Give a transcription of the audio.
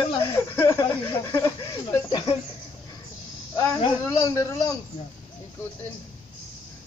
Ulang, lagi, ulang. Ah, dari ulang, dari ulang. Ya. Ikutin.